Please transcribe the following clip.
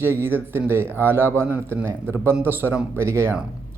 ഗീതത്തിന്റെ ആലാപനത്തിന് നിർബന്ധസ്വരം വരികയാണ്.